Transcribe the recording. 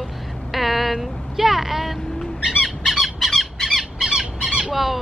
And yeah, and wow.